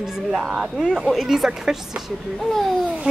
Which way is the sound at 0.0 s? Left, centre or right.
Centre.